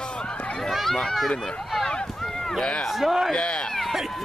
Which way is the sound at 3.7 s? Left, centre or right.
Centre.